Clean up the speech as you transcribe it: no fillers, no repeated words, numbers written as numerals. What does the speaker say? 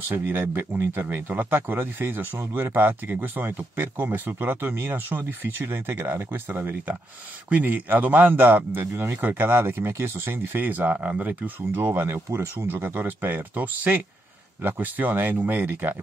Servirebbe un intervento. L'attacco e la difesa sono due reparti che in questo momento, per come è strutturato il Milan, sono difficili da integrare, questa è la verità. Quindi la domanda di un amico del canale che mi ha chiesto se in difesa andrei più su un giovane oppure su un giocatore esperto, se la questione è numerica e